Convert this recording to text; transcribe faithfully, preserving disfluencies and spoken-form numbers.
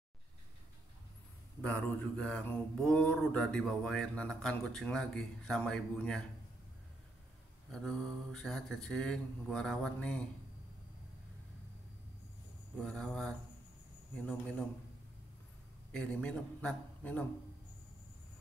Baru juga ngubur udah dibawain anakan kucing lagi sama ibunya. Aduh, sehat ya cing, gua rawat nih. Gua rawat. Minum, minum. Eh, ini minum, nak, minum.